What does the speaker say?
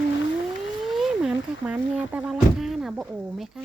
หมานคักหมานแน่แต่ว่าราคาน่ะบ่โอไหมคะ